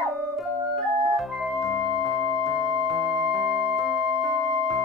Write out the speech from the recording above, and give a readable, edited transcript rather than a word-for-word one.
(no speech)